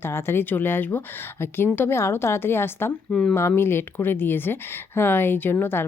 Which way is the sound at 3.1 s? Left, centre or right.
Centre.